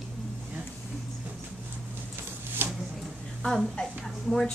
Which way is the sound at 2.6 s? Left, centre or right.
Right.